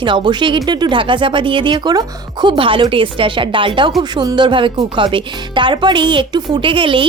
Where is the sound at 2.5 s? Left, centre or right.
Right.